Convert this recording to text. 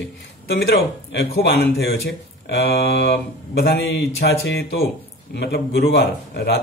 તો મિત્રો, ખૂબ આનંદ થયો છે. બધાની ઈચ્છા છે તો મતલબ ગુરુવાર રાત.